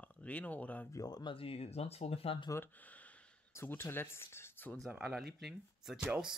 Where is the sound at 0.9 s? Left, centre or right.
Left.